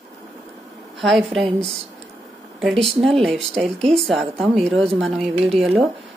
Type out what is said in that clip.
Hi friends, traditional life స్టైల్కి స్వాగతం. ఈరోజు మనం ఈ వీడియోలో